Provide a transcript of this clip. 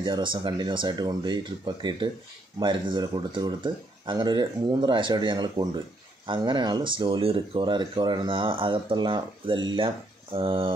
5-6 ദിവസം കണ്ടിന്യൂസ് ആയിട്ട് കൊണ്ടുപോയി ട്രിപ്പൊക്കെ ഇട്ട് മരുന്ന് ഇതുപോലെ കൊടുത്ത് കൊടുത്ത് അങ്ങനെ ഒരു 3 പ്രാവശ്യമായിട്ട് ഞങ്ങൾ കൊണ്ടുപോയി. അങ്ങനെ ആൾ സ്ലോലി റിക്കവർ ആയിരുന്ന ആ അകത്തുള്ള ഇതെല്ലാം.